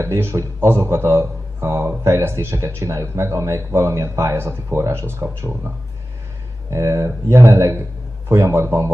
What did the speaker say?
Kérdés, hogy azokat a fejlesztéseket csináljuk meg, amelyek valamilyen pályázati forráshoz kapcsolódnak. Jelenleg folyamatban